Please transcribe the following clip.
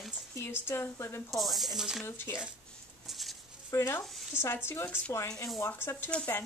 He used to live in Poland and was moved here. Bruno decides to go exploring and walks up to a bench.